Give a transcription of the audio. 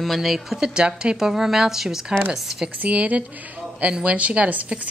And when they put the duct tape over her mouth, she was kind of asphyxiated. And when she got asphyxiated,